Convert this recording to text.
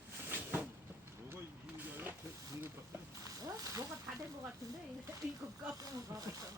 뭐가 이게 아니라 국물 같아. 어? 뭐가 다 된 것 같은데? 이거 까먹은 거 같아.